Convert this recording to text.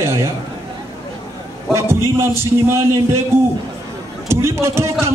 Haya, wakulima msinyimane mbegu. Tulipotoka.